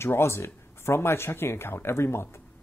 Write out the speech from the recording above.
Draws it from my checking account every month.